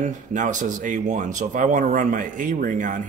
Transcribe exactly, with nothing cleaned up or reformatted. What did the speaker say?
Now it says A one. So if I want to run my A-ring on